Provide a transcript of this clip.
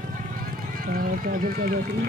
और काबिल का बेहतरीन।